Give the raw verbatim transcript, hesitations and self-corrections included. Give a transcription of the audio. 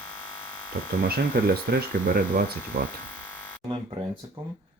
Тобто машинка для стрижки бере двадцять ват. Самим принципом.